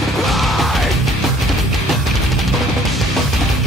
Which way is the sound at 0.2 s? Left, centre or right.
Centre.